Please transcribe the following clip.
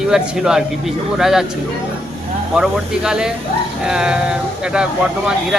ছিল আর কি, বিষ্ণুপুর রাজার ছিল। পরবর্তীকালে এটা বর্ধমান।